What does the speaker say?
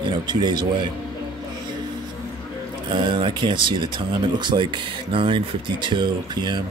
2 days away. And I can't see the time. It looks like 9:52 p.m.